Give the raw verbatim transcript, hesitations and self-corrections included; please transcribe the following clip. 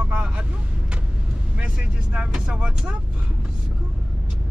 Mga ano, messages namin sa WhatsApp. Diyos ko.